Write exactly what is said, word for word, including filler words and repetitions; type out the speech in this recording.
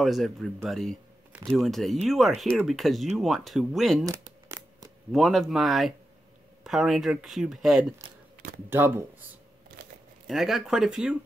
How is everybody doing today? You are here because you want to win one of my Power Ranger Cubehead doubles. And I got quite a few.